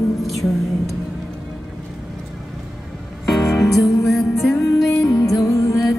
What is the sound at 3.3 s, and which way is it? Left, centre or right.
Music, left.